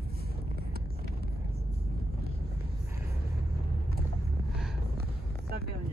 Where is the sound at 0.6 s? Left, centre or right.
Right.